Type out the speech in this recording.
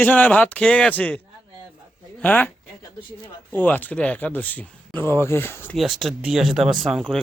ভাত খেয়ে গেছে। হ্যাঁ, ও আজকে তো একাদশী। বাবাকে পেঁয়াজটা দিয়ে আসে, তারপর স্নান করে।